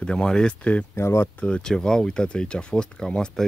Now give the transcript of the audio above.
Cât de mare este, mi-a luat ceva, uitați aici a fost, cam asta.